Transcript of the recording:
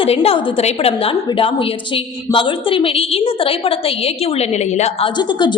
இரண்டாவது திரைப்படம் தான் விடாமுயற்சி. மகிழ் திருமேனி இந்த திரைப்படத்தை இயக்கியுள்ள நிலையில அஜித்துக்கு.